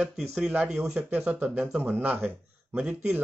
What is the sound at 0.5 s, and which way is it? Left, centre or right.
Speech, centre.